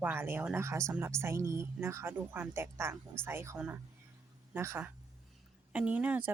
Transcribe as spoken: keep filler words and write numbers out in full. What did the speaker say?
ว่าแล้วนะคะสำหรับไซส์นี้นะคะ ดูความแตกต่างของไซส์เขานะ นะคะ อันนี้น่าจะ